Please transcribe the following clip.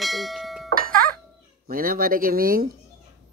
Main apa Adek Gaming?